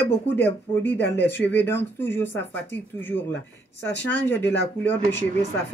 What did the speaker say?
Beaucoup de produits dans les cheveux, donc toujours ça fatigue toujours là. Ça change de la couleur de cheveux, ça.